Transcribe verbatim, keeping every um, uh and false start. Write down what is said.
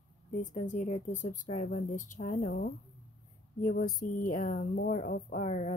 Please consider to subscribe on this channel. You will see uh, more of our uh,